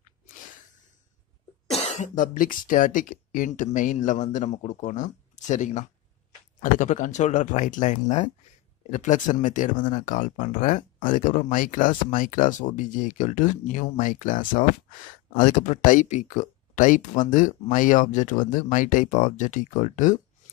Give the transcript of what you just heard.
Public static int மெயினில் வந்து நம்ம கொடுக்கணும், சரிங்களா? அதுக்கப்புறம் console dot right லைனில் ரிஃப்ளெக்ஷன் மெத்தேட் வந்து நான் கால் பண்ணுறேன். அதுக்கப்புறம் my class obj equal to new my class of, அதுக்கப்புறம் டைப் வந்து my object வந்து my type object equal to.